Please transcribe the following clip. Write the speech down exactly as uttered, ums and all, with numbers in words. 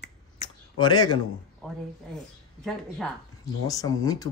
Orégano? Orégano, é. Já, já. Nossa, muito.